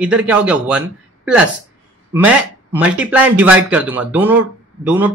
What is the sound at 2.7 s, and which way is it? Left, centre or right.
Speech, centre.